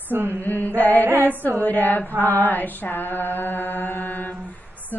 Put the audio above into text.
ಸುಂದರ ಸುರಭಾಷಾ.